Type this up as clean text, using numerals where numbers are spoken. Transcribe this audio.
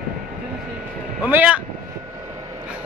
Mamaya!